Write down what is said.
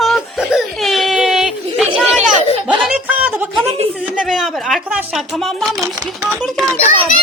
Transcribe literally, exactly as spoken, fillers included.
Ee, pekala. Bana ne kaldı? Bakalım bir sizinle beraber. Arkadaşlar, tamamlanmamış bir hamburger de var.